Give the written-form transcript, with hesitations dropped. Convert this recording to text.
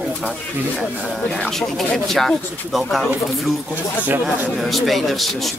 Omgaat. En ja, als je één keer in het jaar bij elkaar over de vloer komt en de spelers,